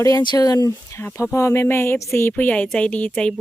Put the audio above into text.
เรียนเชิญพ่อพ่อแม่แม่ FC ผู้ใหญ่ใจดีใจบุญ